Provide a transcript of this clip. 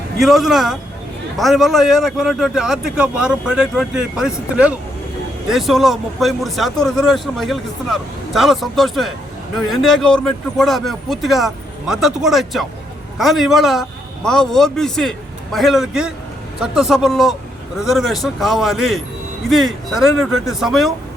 ఈ రోజున దానివల్ల ఏ రకమైనటువంటి ఆర్థిక భారం పడేటువంటి పరిస్థితి లేదు. దేశంలో 33% రిజర్వేషన్ మహిళలకు ఇస్తున్నారు, చాలా సంతోషమే. మేము ఎన్డీఏ గవర్నమెంట్ కూడా మేము పూర్తిగా మద్దతు కూడా ఇచ్చాం. కానీ ఇవాళ మా ఓబీసీ మహిళలకి చట్టసభల్లో రిజర్వేషన్ కావాలి. ఇది సరైనటువంటి సమయం.